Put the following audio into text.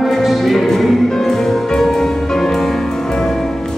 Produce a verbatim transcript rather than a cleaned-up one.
Makes me weak.